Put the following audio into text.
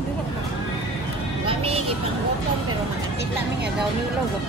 Wami gipanggutom pero makakita mi nga gaw nilo.